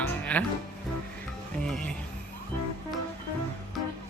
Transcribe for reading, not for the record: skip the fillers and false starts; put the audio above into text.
นะ นี่